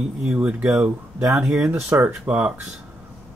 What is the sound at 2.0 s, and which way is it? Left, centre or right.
Speech, right.